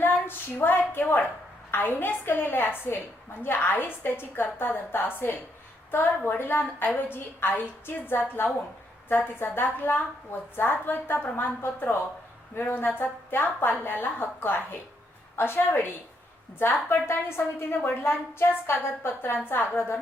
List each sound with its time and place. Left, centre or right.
0.0 s a woman's voice: left